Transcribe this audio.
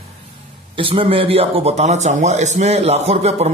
इसमें मैं भी आपको बताना चाहूंगा, इसमें लाखों रुपया।